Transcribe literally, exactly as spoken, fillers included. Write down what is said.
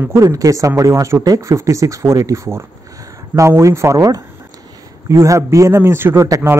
Tumkur in case somebody wants to take fifty-six four eighty-four. Now moving forward, you have B N M Institute of Technology.